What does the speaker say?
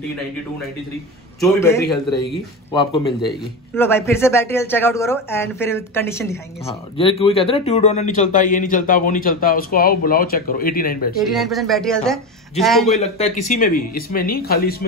92, 93 जो भी battery health रहेगी वो आपको मिल जाएगी। लो भाई फिर से battery health checkout करो एंड फिर कंडीशन दिखाएंगे। हाँ, ये कोई कहते हैं ना ट्यूब डोनर नहीं चलता, ये नहीं चलता, वो नहीं चलता, उसको आओ बुलाओ चेक करो। 89 battery, 89% battery health है। जिसको कोई लगता है किसी में भी, इसमें नहीं खाली इसमें।